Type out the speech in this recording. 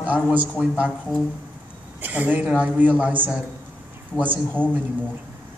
I was going back home, but later I realized that it wasn't home anymore.